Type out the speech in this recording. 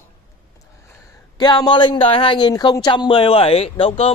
Kia Morning đời 2017, động cơ.